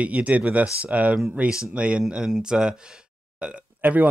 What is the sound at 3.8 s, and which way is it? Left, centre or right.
Speech, right.